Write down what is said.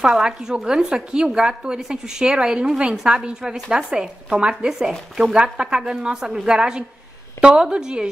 Falar que jogando isso aqui, o gato, ele sente o cheiro, aí ele não vem, sabe? A gente vai ver se dá certo. Tomara que dê certo. Porque o gato tá cagando nossa garagem todo dia.